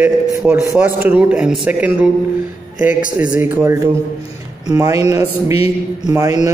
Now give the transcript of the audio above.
For first root and second root, x is equal to minus b minus.